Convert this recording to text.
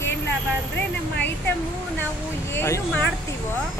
ಏನು ಲಾಭ ಅಂದರೆ ನಮ್ಮ ಐಟಮು ನಾವು ಏನು ಮಾಡ್ತೀವೋ.